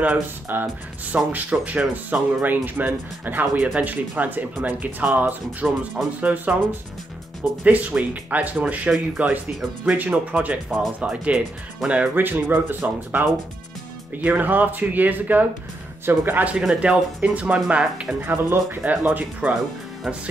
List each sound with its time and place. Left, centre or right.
0.0 s speech: right
12.2 s speech: right
16.5 s speech: centre
18.2 s speech: right